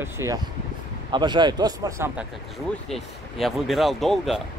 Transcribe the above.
Я обожаю Тосмар, сам так как живу здесь. Я выбирал долго.